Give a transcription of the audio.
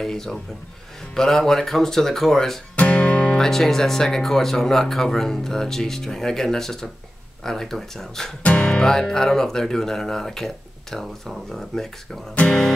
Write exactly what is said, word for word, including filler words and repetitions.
E's open. But uh, when it comes to the chorus, I change that second chord so I'm not covering the G string. Again, that's just a, I like the way it sounds. But I, I don't know if they're doing that or not. I can't tell with all the mix going on.